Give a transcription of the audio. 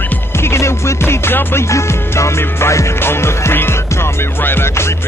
Kicking it with TW. Tommy right on the creep. Tommy right, I creep.